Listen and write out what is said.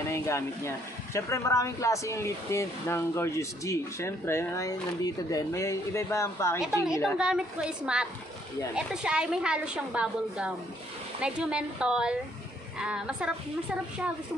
Na yung gamit niya. Siyempre, maraming klase yung lip tint ng Gorgeous G. Siyempre, ay, nandito din. May iba-iba ang packaging nila. Itong gamit ko is matte. Yan. Ito siya ay may halo siyang bubble gum. Medyo menthol. Masarap, masarap siya. Gusto.